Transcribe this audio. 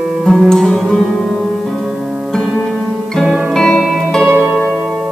(no speech)